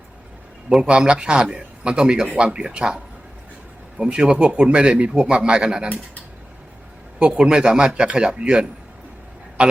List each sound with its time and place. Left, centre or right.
0.7 s speech: centre
7.2 s speech: centre